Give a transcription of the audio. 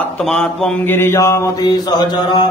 आत्मा त्वं गिरिजामती सहचरा।